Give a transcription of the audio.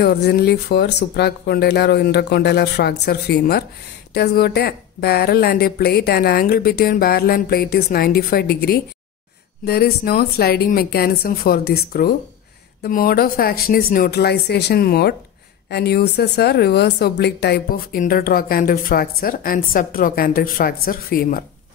Originally for supracondylar or intercondylar fracture femur. It has got a barrel and a plate, and angle between barrel and plate is 95 degree. There is no sliding mechanism for this screw. The mode of action is neutralization mode and uses are reverse oblique type of intertrochanteric fracture and subtrochanteric fracture femur.